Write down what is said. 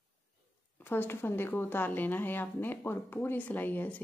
First फंदे को उतार लेना है आपने और पूरी सिलाई ऐसे।